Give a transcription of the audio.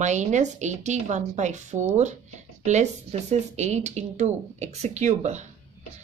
Minus 81 by 4 plus this is 8 into x cube.